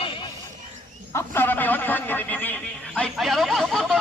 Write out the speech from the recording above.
আপনার আমি অর্ধাঙ্গিনী বিবি। এই 13 বছর।